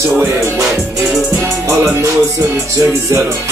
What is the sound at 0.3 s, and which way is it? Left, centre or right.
Music, right.